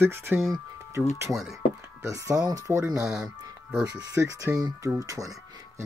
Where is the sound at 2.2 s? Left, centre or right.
Right.